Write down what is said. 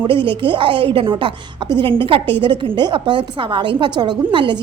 കൂടി ഇതിലേക്ക് ഇടണം കേട്ടോ. അപ്പോൾ ഇത് രണ്ടും കട്ട് ചെയ്തെടുക്കുന്നുണ്ട്. അപ്പോൾ സവാളയും പച്ചമുളകും നല്ല